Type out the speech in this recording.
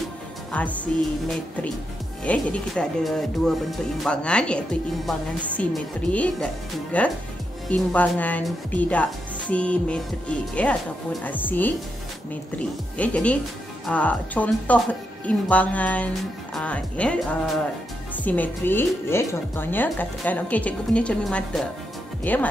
Asimetri. Ya, jadi kita ada dua bentuk imbangan, iaitu imbangan simetri dan juga imbangan tidak simetri, ya, ataupun asimetri. Ya, jadi contoh imbangan simetri, ya, contohnya katakan okey, cikgu punya cermin mata. Ya,